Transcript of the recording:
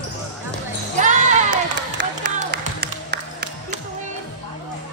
Yes! Let's go! Keep the lead.